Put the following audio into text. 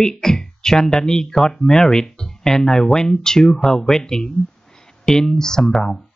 Week, Chandani got married and I went to her wedding in Samrong.